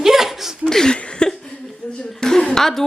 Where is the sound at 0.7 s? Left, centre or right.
Centre.